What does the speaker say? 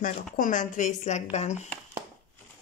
Meg a komment részlegben.